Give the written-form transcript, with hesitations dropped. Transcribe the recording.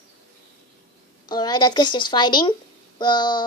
Alright, that guy's just fighting. Well,